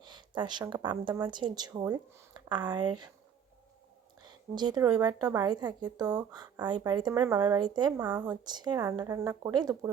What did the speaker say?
তার সঙ্গে পাবদা মাছের ঝোল। আর যেহেতু রবিবারটা বাড়ি থাকে, তো এই বাড়িতে মানে বাবার বাড়িতে মা হচ্ছে রান্না টান্না করে দুপুর।